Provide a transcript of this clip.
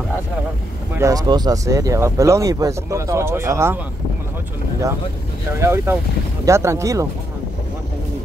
Ya es cosa seria, va pelón, y pues. Ajá. Ya. Pero ya ahorita. Ya tranquilo.